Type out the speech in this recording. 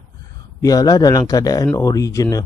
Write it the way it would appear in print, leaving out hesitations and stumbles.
Biarlah dalam keadaan original.